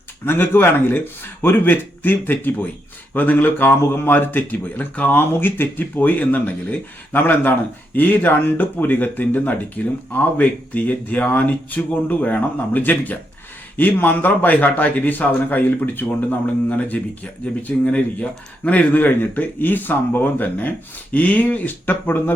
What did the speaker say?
നിങ്ങൾക്ക് വേണമെങ്കിൽ ഒരു വ്യക്തി തെറ്റിപ്പോയി, ഇപ്പോൾ നിങ്ങൾ കാമുകന്മാർ തെറ്റിപ്പോയി അല്ലെങ്കിൽ കാമുകി തെറ്റിപ്പോയി എന്നുണ്ടെങ്കിൽ നമ്മളെന്താണ്, ഈ രണ്ട് പുരികത്തിന്റെ നടുക്കിലും ആ വ്യക്തിയെ ധ്യാനിച്ചുകൊണ്ട് വേണം നമ്മൾ ജപിക്കാൻ. ഈ മന്ത്രം ബൈഹാർട്ടാക്കിയിട്ട് ഈ സാധനം കയ്യിൽ പിടിച്ചുകൊണ്ട് നമ്മളിങ്ങനെ ജപിക്കുക, ജപിച്ച് ഇങ്ങനെ ഇരിക്കുക. ഇങ്ങനെ ഇരുന്ന് കഴിഞ്ഞിട്ട് ഈ സംഭവം തന്നെ ഈ ഇഷ്ടപ്പെടുന്ന